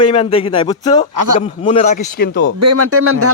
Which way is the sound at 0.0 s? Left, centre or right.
Centre.